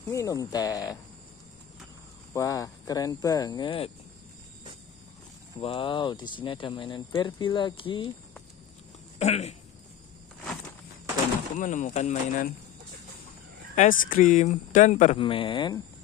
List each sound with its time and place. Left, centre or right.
0.1 s speech: centre
2.3 s speech: centre
5.6 s speech: centre
9.2 s speech: left
11.5 s speech: left
13.7 s speech: left